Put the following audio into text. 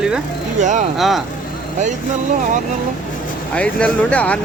ఇవే? ఇవా? 5 నెలలు, 6 నెలలు. 5 నెలల నుండి 6.